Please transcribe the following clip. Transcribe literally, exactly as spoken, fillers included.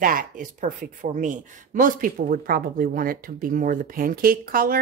That is perfect for me. Most people would probably want it to be more the pancake color.